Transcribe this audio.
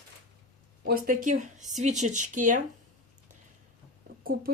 Ось такі свічечки. Купила.